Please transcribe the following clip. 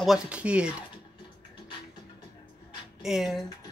I was a kid, and